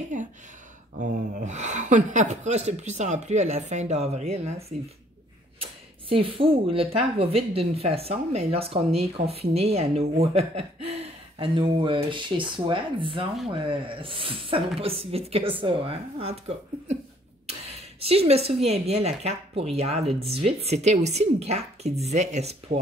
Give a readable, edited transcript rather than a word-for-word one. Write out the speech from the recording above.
Hein. On approche de plus en plus à la fin d'avril, hein, c'est fou. C'est fou, le temps va vite d'une façon, mais lorsqu'on est confiné à nos chez-soi, disons, ça va pas si vite que ça, hein, en tout cas. Si je me souviens bien, la carte pour hier, le 18, c'était aussi une carte qui disait espoir.